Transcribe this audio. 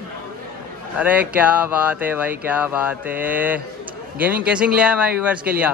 अरे क्या बात है भाई, क्या बात है। गेमिंग केसिंग लिया है हमारे व्यूअर्स के लिए।